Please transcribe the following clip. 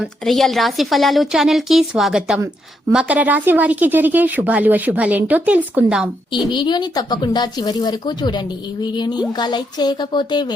Real రాశి ఫలాలు channel కి స్వాగతం. మకర రాశి వారికి జరిగే శుభాలు అశుభాలేంటో తెలుసుకుందాం. ఈ వీడియోని తప్పకుండా చివరి వరకు చూడండి. ఈ వీడియోని ఇంకా లైక్ చేయకపోతే